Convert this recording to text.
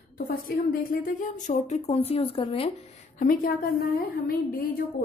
तो फर्स्टली हम देख लेते हैं कि हम शॉर्ट ट्रिक कौन सी यूज कर रहे हैं। हमें क्या करना है, हमें डे जो